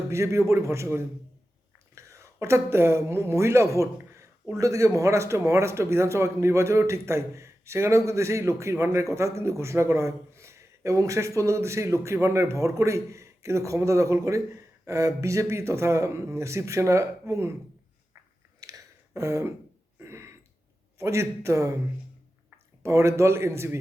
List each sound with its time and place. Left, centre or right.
0.1 s speech: right
18.6 s a sound: right
21.0 s speech: right